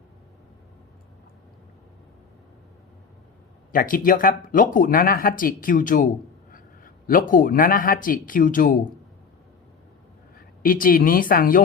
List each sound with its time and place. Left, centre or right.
3.7 s speech: left
7.1 s speech: left
10.3 s a woman's voice: left